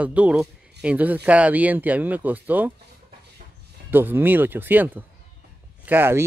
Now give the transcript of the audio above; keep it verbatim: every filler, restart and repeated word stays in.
Duro. Entonces cada diente a mí me costó dos mil ochocientos. Cada diente.